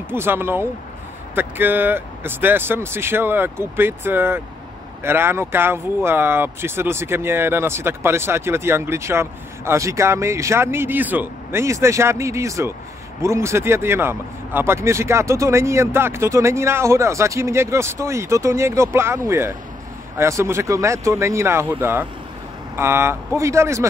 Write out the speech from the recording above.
Za mnou, tak zde jsem si šel koupit ráno kávu a přisedl si ke mně jeden asi tak 50-letý Angličan a říká mi, žádný diesel, není zde žádný diesel, budu muset jet jinam. A pak mi říká, toto není jen tak, toto není náhoda, zatím někdo stojí, toto někdo plánuje. A já jsem mu řekl, ne, to není náhoda. A povídali jsme.